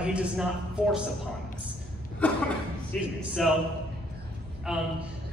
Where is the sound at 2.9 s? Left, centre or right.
Centre.